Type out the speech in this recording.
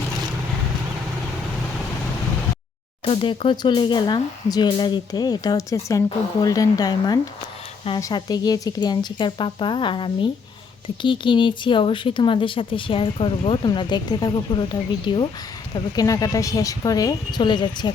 তো দেখো চলে গেলাম জুয়েলারিতে। এটা হচ্ছে সেনকো gold and diamond. সাথে গিয়েছি ক্রিয়ানশিকার পাপা আর আমি। তো কি কিনেছি অবশ্যই তোমাদের সাথে শেয়ার করব, তোমরা দেখতে থাকো পুরোটা ভিডিও। তারপর কেনাকাটা শেষ করে চলে যাচ্ছি।